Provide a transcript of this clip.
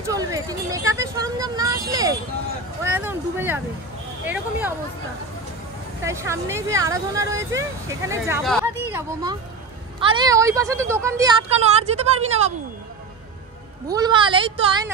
চলবে, কিন্তু মেকআপের সরঞ্জাম না আসলে ও একদম ডুবে যাবে, এরকমই অবস্থা। তাই সামনে যে আরাধনা রয়েছে সেখানে যাবো। যাবো মা। আরে ওই পাশে তো দোকান দিয়ে আটকানো, আর যেতে পারবি না বাবু, ভুল ভাল। এই তো আয় না।